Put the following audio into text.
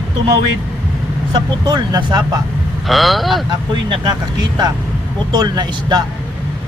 Tumawid sa putol na sapa. At ako'y nakakakita putol na isda.